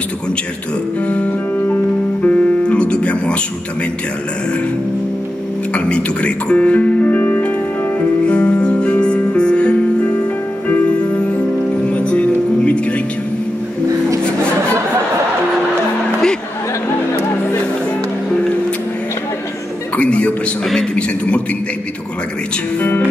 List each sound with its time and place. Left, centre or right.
1.0 s music: left
5.7 s speech: centre
8.3 s music: centre
11.8 s music: centre
20.0 s a sound: left
22.8 s music: left